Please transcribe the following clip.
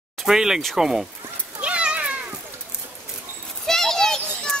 Tweelingschommel. Ja! Tweelingschommel!